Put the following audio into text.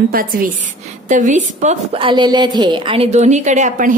5 20, तर 20 पफ आलेले आहेत हे. आणि दोन्हीकडे आपण.